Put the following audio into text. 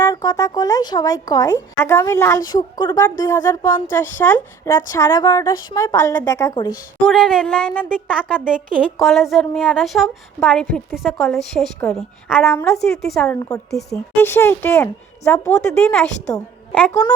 আর কথা কলেই সবাই কয়, আগামী লাল শুক্রবার 2050 সাল রাত 12:30টার সময় পারলে দেখা করিস। দূরে রেল লাইনের দিক তাকা দেখি কলেজের মেয়েরা সব বাড়ি ফিরতেছে কলেজ শেষ করে, আর আমরা স্মৃতিচারণ করতেছি। এই সেই ট্রেন যা প্রতিদিন আসতো, এখনো।